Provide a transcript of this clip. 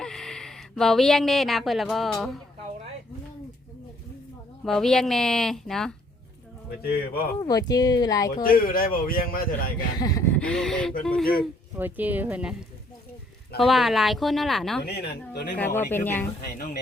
บ่เวียงเด้นะเพิ่นละบ่ บ่เวียงแน่เนาะ บ่จื้อบ่ บ่จื้อหลายคน บ่จื้อได้บ่เวียงมาเท่าไหร่กัน เพิ่นบ่จื้อ บ่จื้อเพิ่นนะ เพราะว่าหลายคนเนาะล่ะเนาะ ตัวนี้นั่นตัวนี้ ก็บ่เป็นหยัง ให้น้องแด